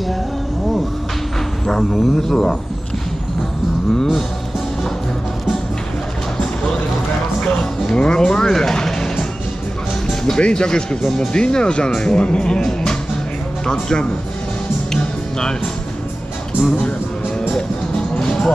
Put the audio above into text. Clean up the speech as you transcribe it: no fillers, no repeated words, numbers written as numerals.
あ、脳みそだ。うん。うまいね。紅たけし君、もうディナーじゃないよ。たっちゃんも。ナイス。うん。